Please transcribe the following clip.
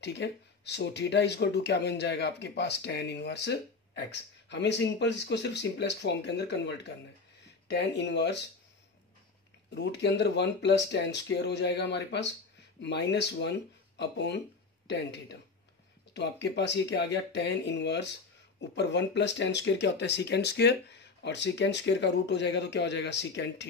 ठीक है। So theta is equal to क्या बन जाएगा आपके पास, tan inverse x. हमें सिंपल इसको सिर्फ सिंपलेस्ट फॉर्म के अंदर कन्वर्ट करना है। Tan inverse root के अंदर 1 plus tan square हो जाएगा हमारे पास, minus 1 upon tan theta. तो आपके पास ये क्या आ गया, टेन इनवर्स ऊपर 1 plus tan square क्या होता है, सिकेंट स्क्वायर, और सिकेंट स्क्वायर का रूट हो जाएगा तो क्या हो जाएगा, सिकेंट।